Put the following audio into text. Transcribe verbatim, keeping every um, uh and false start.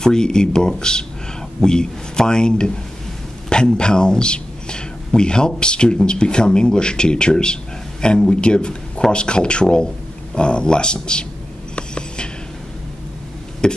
Free ebooks, we find pen pals, we help students become English teachers, and we give cross-cultural uh, lessons. If